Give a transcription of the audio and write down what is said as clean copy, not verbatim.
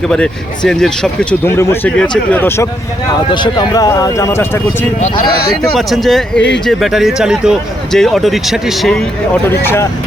একেবারে সিএনজির সব কিছু ধুমড়ে মুচড়ে গিয়েছে। প্রিয় দর্শক, আমরা জানার চেষ্টা করছি, দেখতে পাচ্ছেন যে এই যে ব্যাটারি চালিত যে অটোরিকশাটি, সেই অটোরিকশা।